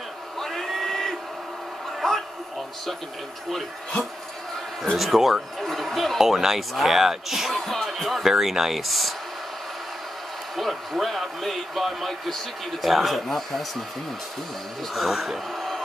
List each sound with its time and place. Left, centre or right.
0.4 s a sound: centre
4.9 s speech: centre
6.1 s speech: centre
7.0 s speech: centre
7.5 s speech: centre
8.2 s speech: centre
10.5 s speech: centre
13.3 s speech: centre
15.0 s speech: centre